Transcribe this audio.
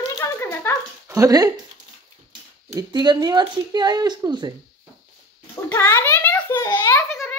कौन कर रहा था? अरे इतनी गंदी बात सीख के आए हो स्कूल से? उठा रहे मेरा सिर ऐसे कर।